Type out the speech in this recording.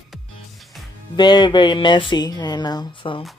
Very, very messy right now, so.